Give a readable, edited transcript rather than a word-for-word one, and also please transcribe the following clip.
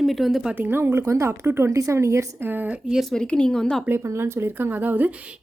Limit வந்து பார்த்தீங்கன்னா உங்களுக்கு வந்து up to 27 years வரைக்கும் நீங்கள் வந்து அப்ளை பண்ணலாம்னு சொல்லியிருக்காங்க. அதாவது